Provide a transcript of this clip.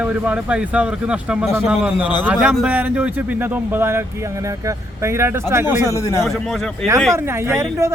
ഒരുപാട് പൈസ അവർക്ക് നഷ്ടം വന്നെന്നാ പറഞ്ഞത്. ആദ്യം 50,000 ചോദിച്ചു, പിന്നെ അത് 9,000 ആക്കി. അങ്ങനെയൊക്കെ ഭയങ്കരമായിട്ട് സ്ട്രഗിൾ ചെയ്തു. മോശം മോശം. ഞാൻ പറഞ്ഞു 5000 രൂപ.